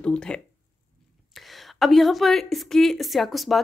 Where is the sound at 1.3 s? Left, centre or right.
Centre.